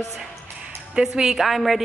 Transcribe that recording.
This week I'm ready.